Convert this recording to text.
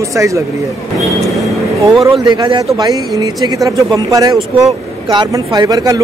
Size लग रही है। ओवरऑल देखा जाए तो भाई नीचे की तरफ जो बम्पर है उसको कार्बन फाइबर का लुक।